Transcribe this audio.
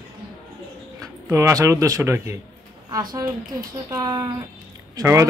তো আসার উদ্দেশ্যটা কি? আসার উদ্দেশ্যটা সবাই।